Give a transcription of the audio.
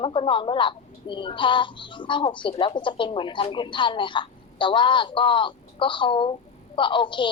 มันก็นอนไม่หลับ ถ้า60แล้วก็จะเป็นเหมือนกันทุกท่านเลยค่ะ แต่ว่าก็เขาก็โอเค